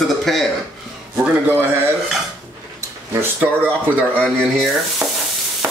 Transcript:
To the pan. We're gonna go ahead. We're gonna start off with our onion here.